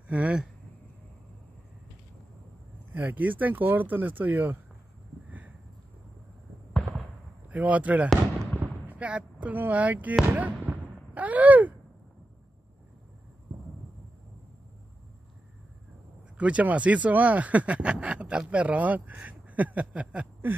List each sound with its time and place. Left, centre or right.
0.1 s speech: centre
2.9 s speech: right
7.4 s speech: centre
10.3 s artillery fire: centre
16.3 s speech: centre
19.2 s a sound: centre